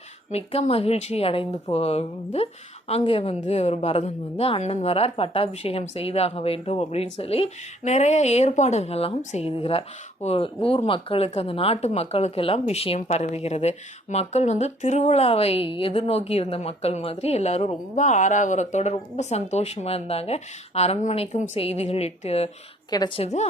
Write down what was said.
மிக்க மகிழ்ச்சி அடைந்து வந்து அங்கே வந்து ஒரு பரதன் வந்து அண்ணன் வரார், பட்டாபிஷேகம் செய்தாக வேண்டும் அப்படின்னு சொல்லி நிறைய ஏற்பாடுகள்லாம் செய்கிறார். ஊர் மக்களுக்கு, அந்த நாட்டு மக்களுக்கெல்லாம் விஷயம் பரவுகிறது. மக்கள் வந்து திருவிழாவை எதிர்நோக்கி இருந்த மக்கள் மாதிரி எல்லாரும் ரொம்ப ஆரவாரத்தோட ரொம்ப சந்தோஷமாக இருந்தாங்க. அரண்மனைக்கும் செய்திகள் இட்டு கிடைச்சது.